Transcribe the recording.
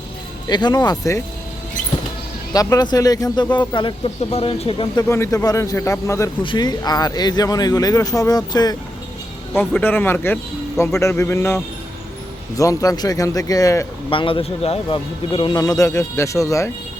এখানেও আছে। তো আপনারা চাইলে এখান থেকেও কালেক্ট করতে পারেন, সেখান থেকেও নিতে পারেন, সেটা আপনাদের খুশি। আর এই যেমন এগুলো সবই হচ্ছে কম্পিউটারের মার্কেট। কম্পিউটার বিভিন্ন যন্ত্রাংশ এখান থেকে বাংলাদেশে যায় বা পৃথিবীর অন্যান্য দেশেও যায়।